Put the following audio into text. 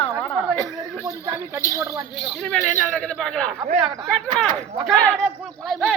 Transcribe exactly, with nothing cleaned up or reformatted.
கட்டி போடுற, நெருங்கி போச்சு சாமி, கட்டி போட்டுடலாம் சீக்கிரம். இனிமேல் என்ன நடக்குது பார்க்கலாம். அப்படியே ஆகட்டும். கட்டுறா. உக்காரு, குழாய்.